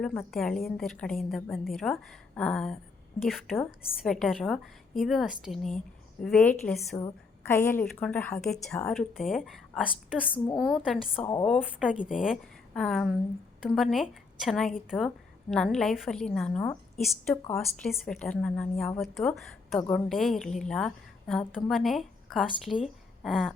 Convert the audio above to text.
ಮತ್ತು ಅಳಿಯಂದಿರ ಕಡೆಯಿಂದ ಬಂದಿರೋ ಗಿಫ್ಟು ಸ್ವೆಟರು. ಇದು ಅಷ್ಟೇ ವೇಟ್ಲೆಸ್ಸು, ಕೈಯಲ್ಲಿ ಇಟ್ಕೊಂಡ್ರೆ ಹಾಗೆ ಜಾರುತ್ತೆ, ಅಷ್ಟು ಸ್ಮೂತ್ ಆ್ಯಂಡ್ ಸಾಫ್ಟಾಗಿದೆ. ತುಂಬಾ ಚೆನ್ನಾಗಿತ್ತು. ನನ್ನ ಲೈಫಲ್ಲಿ ನಾನು ಇಷ್ಟು ಕಾಸ್ಟ್ಲಿ ಸ್ವೆಟರ್ನ ನಾನು ಯಾವತ್ತೂ ತಗೊಂಡೇ ಇರಲಿಲ್ಲ. ತುಂಬಾ ಕಾಸ್ಟ್ಲಿ.